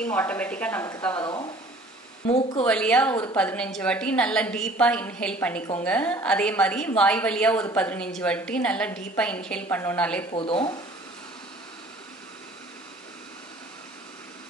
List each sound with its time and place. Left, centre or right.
0.0 s a woman's voice: centre; by 2.6 s left
2.6 s a woman's voice: centre
10.3 s speech: centre